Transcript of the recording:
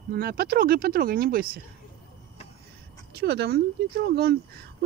Ну, на, потрогай, потрогай, не бойся. Чего там? Ну, не трогай, он.